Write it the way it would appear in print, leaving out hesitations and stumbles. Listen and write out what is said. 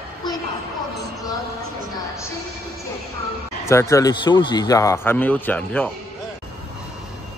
为保护您和家人的身体健康，在这里休息一下哈，还没有检票。